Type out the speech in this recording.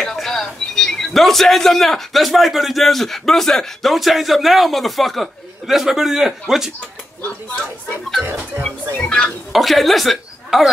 Don't change up now. That's right, Billy James. Bill said, don't change up now, motherfucker. That's right, Billy James. What you? Okay, listen. All right.